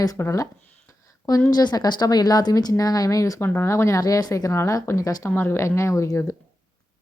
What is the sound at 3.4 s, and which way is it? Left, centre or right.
Speech, left.